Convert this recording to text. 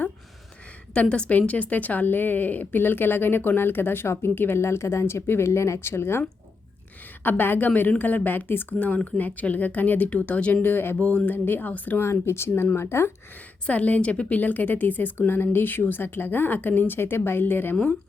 తనతో స్పెండ్ చేస్తే చాలే, పిల్లలకి ఎలాగైనా కొనాలి కదా, షాపింగ్కి వెళ్ళాలి కదా అని చెప్పి వెళ్ళాను యాక్చువల్గా. ఆ బ్యాగ్, ఆ maroon colour bag తీసుకుందాం అనుకున్నా యాక్చువల్గా, కానీ అది 2000 అబోవ్ ఉందండి, అవసరమా అనిపించింది అనమాట. సర్లే అని చెప్పి పిల్లలకైతే తీసేసుకున్నానండి షూస్ అట్లాగా. అక్కడి నుంచి అయితే బయలుదేరాము.